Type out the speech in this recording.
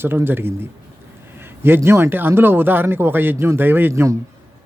జరిగింది. యజ్ఞం అంటే అందులో ఉదాహరణకి ఒక యజ్ఞం దైవయజ్ఞం.